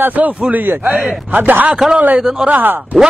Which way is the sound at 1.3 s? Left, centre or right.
Right.